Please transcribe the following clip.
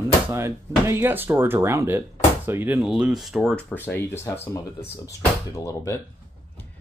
On this side, you know, you got storage around it, so you didn't lose storage per se. You just have some of it that's obstructed a little bit.